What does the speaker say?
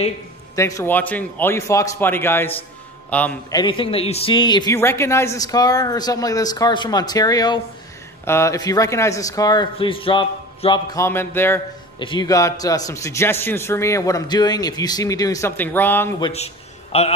Thanks for watching. All you Foxbody guys, anything that you see, if you recognize this car or something like this, car is from Ontario. If you recognize this car, please drop a comment there. If you got some suggestions for me and what I'm doing, if you see me doing something wrong, which